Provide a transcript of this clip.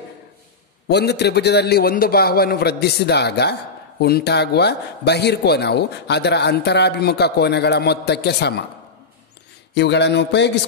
ಒಂದು ತ್ರಿಭುಜದಲ್ಲಿ ಒಂದು ಬಾಹುವನ್ನು ವೃದ್ಧಿಸಿದಾಗ ಉಂಟಾಗುವ ಬಹಿರ್ಕೋನವು ಅದರ ಅಂತರಾಭಿಮುಖ ಕೋನಗಳ ಮೊತ್ತಕ್ಕೆ ಸಮ. ಇವುಗಳನ್ನು ಉಪಯೋಗಿಸಿ.